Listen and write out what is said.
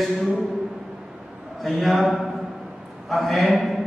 2, અહીંયા આ N.